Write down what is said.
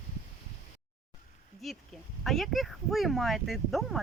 Дітки, а яких ви маєте вдома?